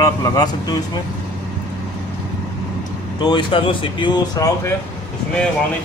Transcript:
आप लगा सकते हो इसमें। तो इसका जो CPU shroud है उसमें 180।